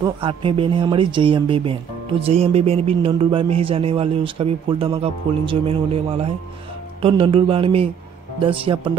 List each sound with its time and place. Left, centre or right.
0.0 s speech: centre